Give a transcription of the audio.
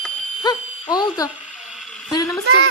Heh, oldu. Fırınımız çalışıyor.